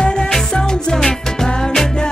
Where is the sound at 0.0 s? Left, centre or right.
Left.